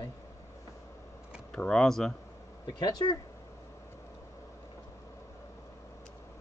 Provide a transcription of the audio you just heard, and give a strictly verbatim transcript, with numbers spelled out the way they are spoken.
Peraza. The catcher?